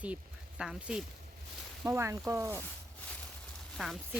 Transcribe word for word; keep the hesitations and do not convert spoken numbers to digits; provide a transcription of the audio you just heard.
สิบสามสิบ เมื่อวานก็ สามสิบ